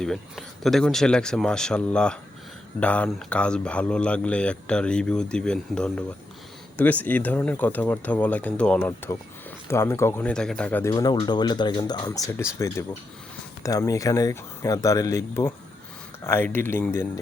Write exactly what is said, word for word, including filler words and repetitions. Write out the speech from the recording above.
দিবেন। তো দেখুন সে লাগছে মাশাল্লাহ ডান, কাজ ভালো লাগলে একটা রিভিউ দিবেন, ধন্যবাদ। তো গাইস এই ধরনের কথাবার্তা বলা কিন্তু অনর্থক। তো আমি কখনোই তাকে টাকা দেবো না, উল্টো বললে তারা কিন্তু আনস্যাটিসফাই দেবো। তা আমি এখানে তারে লিখবো আইডি লিঙ্ক দেননি।